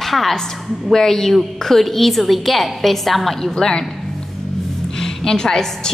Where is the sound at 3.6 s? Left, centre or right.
Centre.